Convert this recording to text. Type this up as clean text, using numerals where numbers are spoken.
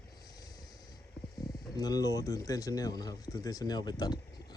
นั่นโลตื่นเต้น Channel นะครับ ตื่นเต้น Channel ไปตัด